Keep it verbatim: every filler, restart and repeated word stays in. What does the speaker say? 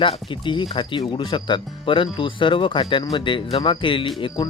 कितीही खाती उघडू शकतात, परंतु सर्व खात्यांमध्ये जमा केलेली एकूण.